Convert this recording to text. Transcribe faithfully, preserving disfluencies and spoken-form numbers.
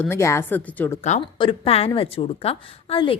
ഒന്ന് ഗ്യാസ് എത്തിച്ചു കൊടുക്കാം. ഒരു പാൻ വെച്ച് കൊടുക്കാം. അതിലേക്ക്.